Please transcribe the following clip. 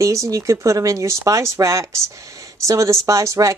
These, and you could put them in your spice racks. Some of the spice racks.